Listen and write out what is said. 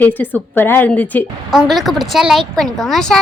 Taste சூப்பராக இருந்துச்சு. உங்களுக்கு பிடிச்சா லைக் பண்ணிக்கோங்க, ஷேர்.